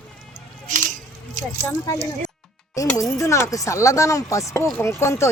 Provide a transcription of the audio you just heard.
ముందు నాకు చల్లదనం పసుపు కుంకుమతో.